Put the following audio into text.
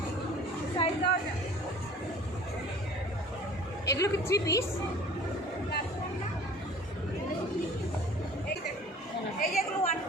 Size দেওয়া যাবে। এগুলো কি থ্রি পিস? এই যেগুলো ওয়ান।